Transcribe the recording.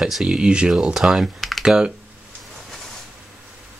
Takes a usual little time. Go.